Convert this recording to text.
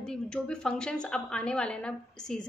जो भी फंक्शंस अब आने वाले हैं ना सीजन।